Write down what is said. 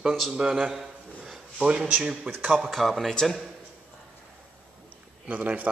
Bunsen burner, boiling tube with copper carbonate in. Another name for